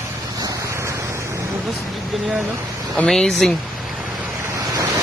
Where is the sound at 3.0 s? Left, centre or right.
Centre.